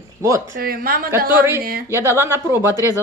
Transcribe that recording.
Вот. Который мама который дала мне. Я дала на пробу, отрезала.